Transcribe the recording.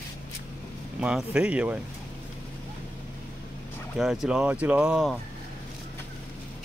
မၤသ့ယဲဝဲ, ကဲ ကံလီၤ ကံလီၤ.